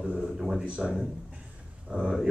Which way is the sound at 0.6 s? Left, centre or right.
Right.